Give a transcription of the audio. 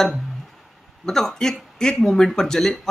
मतलब एक मोमेंट पर जले।